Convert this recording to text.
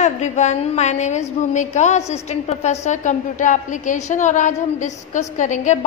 Everyone, my name is Bhumika, assistant professor computer application, और आज हम डिस्कस करेंगे।